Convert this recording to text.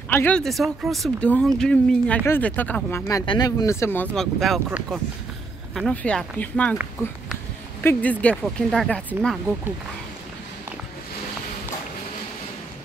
I just this okra soup dey hungry me. I just dey talk out for my mind. I never know say my husband go buy okra come. I no feel happy. Man go pick this girl for kindergarten. Man go cook.